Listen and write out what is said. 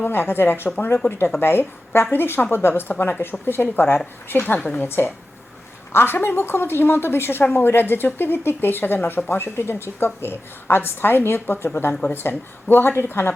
এবং 1115 কোটি টাকা ব্যয়ে প্রাকৃতিক সম্পদ ব্যবস্থাপনাকে শক্তিশালী করার সিদ্ধান্ত নিয়েছে। আসামের মুখ্যমন্ত্রী হিমন্ত বিশ্ব শর্মা ওই রাজ্যে চুক্তিভিত্তিক 23,965 জন শিক্ষককে আজ স্থায়ী নিয়োগপত্র প্রদান করেছেন। গুয়াহাটির খানা।